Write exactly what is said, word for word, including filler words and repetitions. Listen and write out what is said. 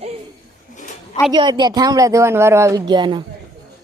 આજે અત્યારે થાંભલા ધોવાનો વારો આવી ગયો આનો.